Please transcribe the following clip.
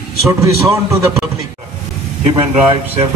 Should be shown to the public. Human rights.